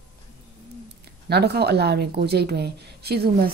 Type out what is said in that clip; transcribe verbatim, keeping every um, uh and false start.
နောက်တစ်ခေါက်အလာတွင် ကိုကျိတ်တွင် ရှီဇူမ